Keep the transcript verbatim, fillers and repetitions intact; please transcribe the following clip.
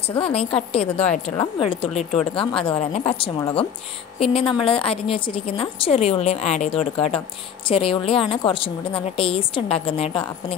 അല്ലെങ്കിൽ കട്ട് ചെയ്തതോ ആയിട്ടുള്ള വെളുത്തുള്ളി ഇട്ട് കൊടുക്കാം. അതുപോലെ തന്നെ പച്ചമുളകും പിന്നെ നമ്മൾ അരിഞ്ഞു വെച്ചിരിക്കുന്ന ചെറിയുള്ളിയും ആഡ് ചെയ്ത് കൊടുക്കുക കേട്ടോ. ചെറിയുള്ളിയാണ് കുറച്ചും കൂടി നല്ല ടേസ്റ്റ് ഉണ്ടാക്കുന്നത് കേട്ടോ. അപ്പോൾ.